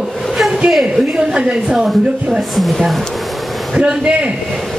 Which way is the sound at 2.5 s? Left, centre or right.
Centre.